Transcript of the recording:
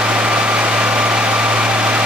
(no speech)